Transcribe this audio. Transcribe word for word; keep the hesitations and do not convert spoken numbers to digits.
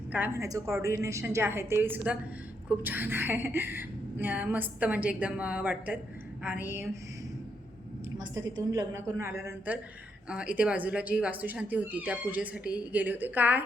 काय म्हणायचं, कॉर्डिनेशन जे आहे ते सुद्धा खूप छान आहे. अं, मस्त म्हणजे एकदम वाटतात. आणि मस्त तिथून लग्न करून आल्यानंतर अ, इथे बाजूला जी वास्तुशांती होती त्या पूजेसाठी गेले होते. काय?